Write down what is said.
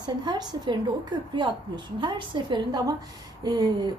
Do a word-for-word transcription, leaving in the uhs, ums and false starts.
Sen her seferinde o köprüyü atlıyorsun. Her seferinde ama e,